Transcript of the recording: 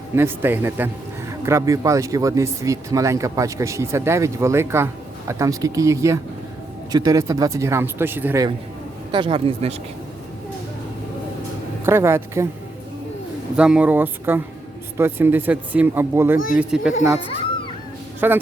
Не встигнете. Крабові палички "Водний світ", маленька пачка 69, велика, а там скільки їх є? 420 грам, 106 гривень. Теж гарні знижки. Креветки. Заморозка 177, а були 215. Що там?